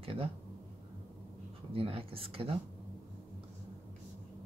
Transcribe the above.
كده، المفروض ينعكس كده.